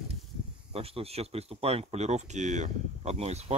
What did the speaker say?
Так что сейчас приступаем к полировке одной из фар.